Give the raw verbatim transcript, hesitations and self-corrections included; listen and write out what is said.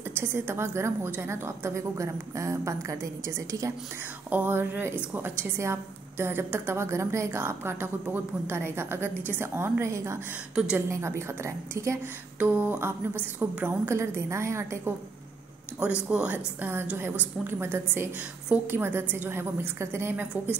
अच्छे से तवा गर्म हो जाए ना तो आप तवे को गर्म बंद कर दें नीचे से, ठीक है। और इसको अच्छे से आप जब तक तवा गर्म रहेगा आपका आटा खुद बहुत भुनता रहेगा, अगर नीचे से ऑन रहेगा तो जलने का भी ख़तरा है, ठीक है। तो आपने बस इसको ब्राउन कलर देना है आटे को और इसको जो है वो स्पून की मदद से, फोक की मदद से जो है वो मिक्स करते रहें। मैं फोक।